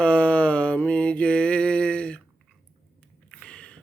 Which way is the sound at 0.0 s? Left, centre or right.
Left.